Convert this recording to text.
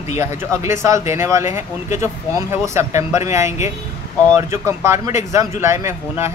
दिया है। जो अगले साल देने वाले हैं उनके जो फॉर्म है वो सितंबर में आएंगे और जो कंपार्टमेंट एग्ज़ाम जुलाई में होना है।